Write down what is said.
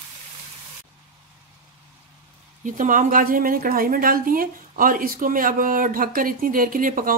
ये तमाम गाजरें मैंने कढ़ाई में डाल दी हैं और इसको मैं अब ढककर इतनी देर के लिए पकाऊं।